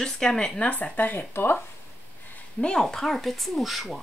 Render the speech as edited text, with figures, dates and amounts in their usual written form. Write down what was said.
Jusqu'à maintenant, ça paraît pas. Mais on prend un petit mouchoir.